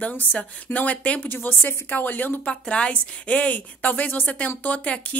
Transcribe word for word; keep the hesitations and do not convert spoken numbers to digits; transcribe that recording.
Não é tempo de você ficar olhando para trás. Ei, talvez você tentou até aqui.